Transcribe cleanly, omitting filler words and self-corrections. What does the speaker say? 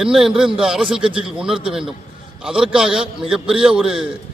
என்ன என்று இந்த அரசியல் கட்சிகளுக்கு உணர்த்த வேண்டும். அதற்காக மிகப்பெரிய ஒரு